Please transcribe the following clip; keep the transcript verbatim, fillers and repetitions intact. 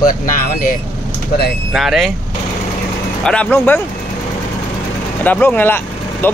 เปิดหน้ามันเด้ตัวใด หน้าเด้ เอาดับลงเบิ้ง เอาดับลงนั่นละ